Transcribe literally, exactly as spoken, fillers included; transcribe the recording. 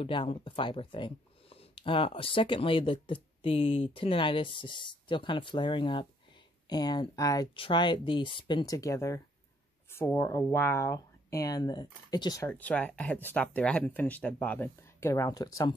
Down with the fiber thing. Uh, secondly, the, the, the tendonitis is still kind of flaring up, and I tried the spin together for a while, and it just hurt, so I, I had to stop there. I haven't finished that bobbin. Get around to it some